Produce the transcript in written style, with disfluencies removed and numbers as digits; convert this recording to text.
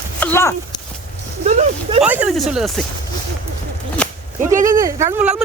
আল্লাহ, ওই যে চলে যাচ্ছে। এই যে, এই যে, লালমু।